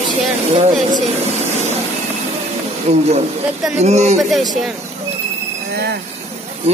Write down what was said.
വിഷയമാണ്. ഇതൊക്കെ ഇന്ന് വിഷയമാണ്.